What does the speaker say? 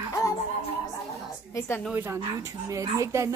Make that noise on YouTube, man. Make that.